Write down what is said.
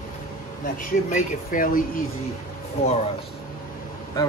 That should make it fairly easy for us. All